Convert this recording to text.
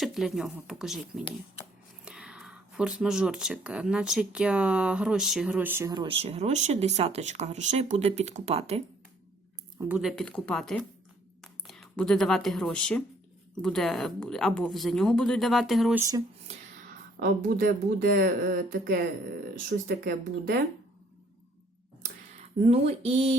Для нього, покажіть мені. Форс-мажорчик. Значить, гроші, гроші, гроші, гроші. Десяточка грошей буде підкупати. Буде підкупати. Буде давати гроші. Або за нього будуть давати гроші. Буде таке, щось таке буде. Ну і.